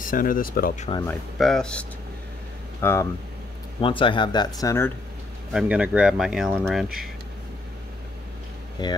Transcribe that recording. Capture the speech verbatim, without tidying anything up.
Center this, but I'll try my best. Um, once I have that centered, I'm gonna grab my Allen wrench.